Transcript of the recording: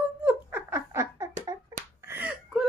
Kuna.